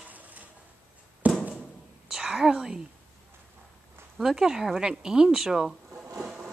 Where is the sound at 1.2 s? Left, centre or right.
Centre.